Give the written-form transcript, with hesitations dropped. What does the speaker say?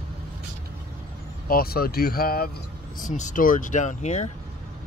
Also do have some storage down here.